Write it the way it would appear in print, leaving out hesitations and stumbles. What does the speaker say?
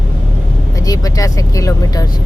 હજી 50 કિલોમીટર છે.